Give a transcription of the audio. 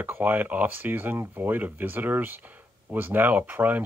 A quiet off-season, void of visitors, was now a prime